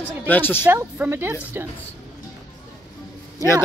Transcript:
That's a felt from a distance. Yeah,